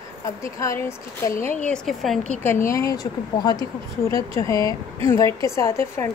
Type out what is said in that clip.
अब दिखा रही हूँ इसकी कलियाँ। ये इसके फ्रंट की कलियाँ हैं जो कि बहुत ही खूबसूरत जो है वर्क के साथ है। फ्रंट।